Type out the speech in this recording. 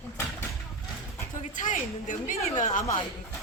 저기 차에 있는데 은빈이는 아마 안 입을 거야.